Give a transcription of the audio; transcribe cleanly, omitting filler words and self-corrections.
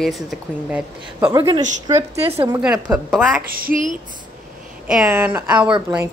This is the queen bed. But we're going to strip this and we're going to put black sheets and our blanket.